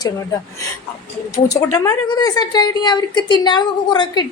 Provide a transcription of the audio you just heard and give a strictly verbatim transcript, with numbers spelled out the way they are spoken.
കേട്ടോ. പൂച്ചക്കുട്ടന്മാരൊക്കെ സെറ്റായിട്ടുണ്ടെങ്കിൽ അവർക്ക് തിന്നാനൊക്കെ കുറേ കിട്ടും.